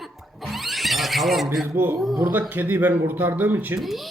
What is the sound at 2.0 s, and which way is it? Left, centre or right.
Speech, centre.